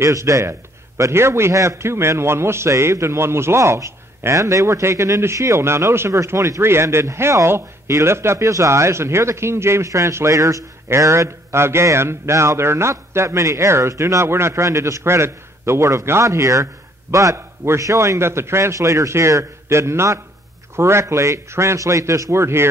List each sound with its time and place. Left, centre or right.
0.0 s a man's voice: right